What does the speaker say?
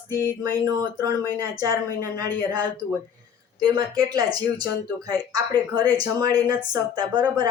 દી, મહિનો, 3 મહિના, 4 મહિના નાળિયેર હાલતું હોય તો એમાં કેટલા જીવજંતુ ખાય. આપણે ઘરે જમાડી નથી શકતા, બરાબર?